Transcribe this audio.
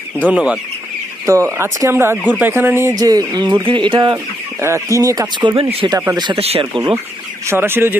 ধন্যবাদ। তো আজকে আমরা গুড় পায়খানা নিয়ে যে মুরগির এটা কি নিয়ে কাজ করবেন সেটা আপনাদের সাথে শেয়ার করব। সরাসরি যে।